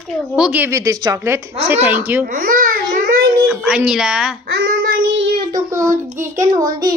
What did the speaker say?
Who gave you this chocolate? Say thank you. Mama, Mama, I need Anila. Mama, I need you to close this. Can hold this.